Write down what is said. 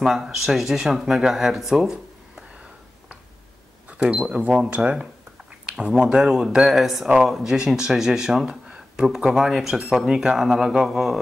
Ma 60 MHz. Tutaj włączę. W modelu DSO 1060 próbkowanie przetwornika analogowo.